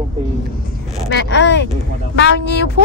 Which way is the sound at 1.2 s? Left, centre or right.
Left.